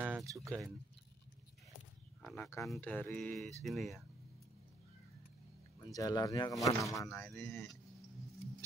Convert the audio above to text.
Juga ini anakan dari sini ya, menjalarnya kemana-mana ini.